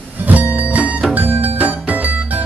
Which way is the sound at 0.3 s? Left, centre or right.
Right.